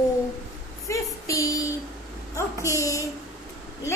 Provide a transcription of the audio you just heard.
50. Okay.